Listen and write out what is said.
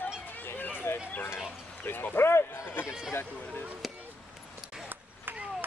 Burnout. Baseball. I think that's exactly what it is.